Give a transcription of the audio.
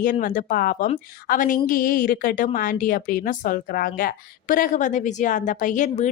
வந்து பாவம், அவன் இங்கேயே இருக்கட்டும் ஆண்டி அப்படின்னு சொல்கிறாங்க. பிறகு வந்து விஜயா அந்த பையன்